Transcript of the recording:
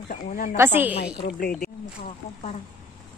Sa una, Kasi- microblading. Mukha ko parang.